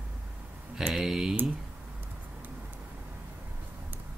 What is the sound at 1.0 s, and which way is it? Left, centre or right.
Speech, centre.